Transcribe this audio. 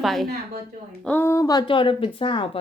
ไป หน้าบ่จ่อย เออ บ่าวจ้อยได้เป็นสาวไป